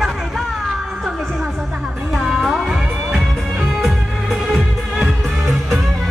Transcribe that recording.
海报送给现场所有的好朋友。